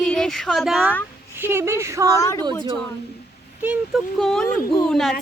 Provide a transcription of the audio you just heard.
সদা সেবে সর্বজন, কিন্তু কোন গুণ।